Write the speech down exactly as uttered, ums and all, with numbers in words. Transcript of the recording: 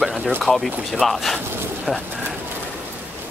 本上就是 copy 古希腊的。